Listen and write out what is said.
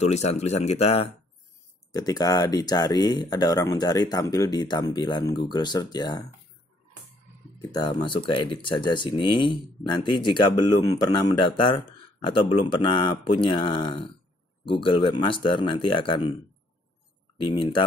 tulisan-tulisan kita ketika dicari, ada orang mencari, tampil di tampilan Google Search ya. Kita masuk ke edit saja sini. Nanti jika belum pernah mendaftar atau belum pernah punya Google Webmaster, nanti akan diminta